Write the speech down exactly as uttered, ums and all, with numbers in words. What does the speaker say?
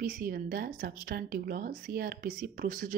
P C வந்து substantive லா, CrPC procedure.